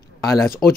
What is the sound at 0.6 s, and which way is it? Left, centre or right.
Speech, centre.